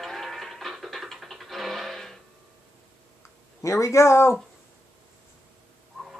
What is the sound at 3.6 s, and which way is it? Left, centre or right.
Speech, left.